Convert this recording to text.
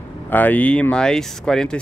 Aí mais 40.